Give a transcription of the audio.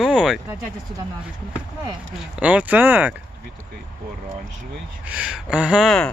Да, дядя сюди на ручку. Не приклеє. Диви. Отак. Тобі такий оранжевий. Ага.